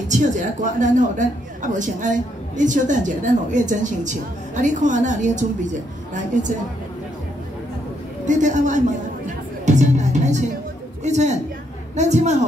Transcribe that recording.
唱一下歌，咱吼，咱啊无像按呢，你稍等一下，咱予月珍先唱。啊，你看按怎，你准备者，来月珍，对对，啊，我爱问啊，月珍来，咱先，月珍，咱这摆吼。